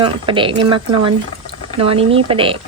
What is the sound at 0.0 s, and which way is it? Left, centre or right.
Speech, centre.